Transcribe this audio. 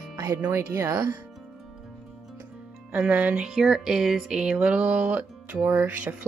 I had no idea. And then here is a little dwarf